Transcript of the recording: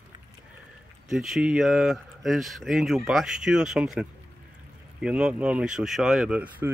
Did she, has Angel bashed you or something? You're not normally so shy about food.